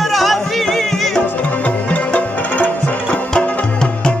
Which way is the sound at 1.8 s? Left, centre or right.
Left.